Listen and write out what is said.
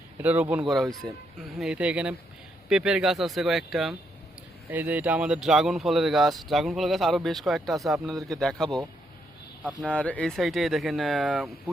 এটা রোপণ করা হয়েছে। এইতে এখানে পেঁপের গাছ আছে কয়েকটা। এই যে এটা আমাদের ড্রাগন ফলের গাছ, ড্রাগন ফলের গাছ আরও বেশ কয়েকটা আছে, আপনাদেরকে দেখাবো। আপনার এই সাইডে দেখেন।